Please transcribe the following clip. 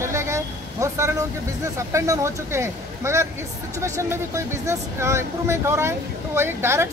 चले गए, बहुत सारे लोगों के business up and down हो चुके हैं, मगर इस सिचुएशन में भी कोई बिजनेस इंप्रूवमेंट हो रहा है तो वो एक डायरेक्ट।